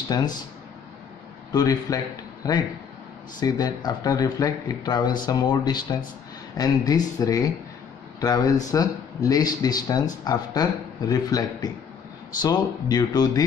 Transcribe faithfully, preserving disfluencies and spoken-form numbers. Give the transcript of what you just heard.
Distance to reflect, right? See that after reflect it travels some more distance, and this ray travels a less distance after reflecting. So due to this.